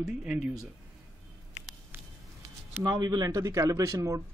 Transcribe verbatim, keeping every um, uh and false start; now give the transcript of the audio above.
The end user. So now we will enter the calibration mode.